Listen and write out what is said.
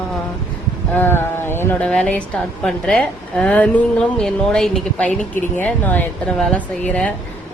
என்னோட வேலையை ஸ்டார்ட் பண்ணுறேன். நீங்களும் என்னோட இன்னைக்கு பயணிக்கிறீங்க. நான் எத்தனை வேலை செய்கிறேன்.